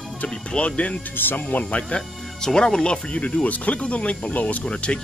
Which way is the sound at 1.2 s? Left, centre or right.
Left.